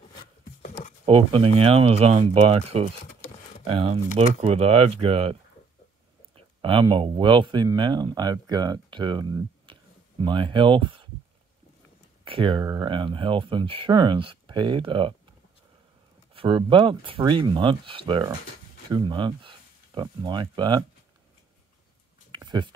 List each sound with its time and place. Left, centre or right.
0.2 s rub: left
1.0 s speech: centre
12.3 s speech: centre
16.3 s speech: centre
22.3 s a sound: centre